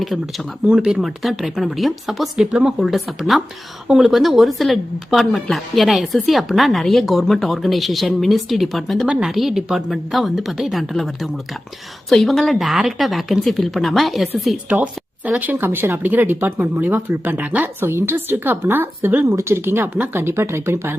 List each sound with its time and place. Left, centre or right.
0.0 s speech: centre
2.3 s a woman's voice: centre
2.7 s a woman's voice: centre
14.7 s speech: right